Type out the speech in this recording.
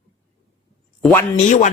วันนี้วัน